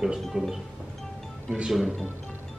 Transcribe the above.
O kadar. Ne diyeceğim.